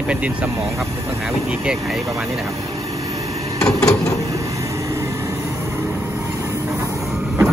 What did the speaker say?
เป็นดินสมองครับต้องหาวิธีแก้ไขประมาณนี้นะครับ